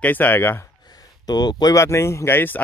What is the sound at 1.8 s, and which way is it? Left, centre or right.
Speech, left.